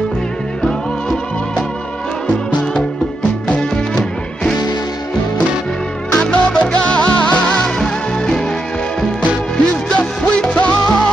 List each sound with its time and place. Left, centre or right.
3.4 s music: left
6.1 s music: centre
9.8 s music: left